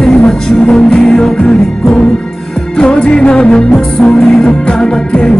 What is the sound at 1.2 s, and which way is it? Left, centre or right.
Music, left.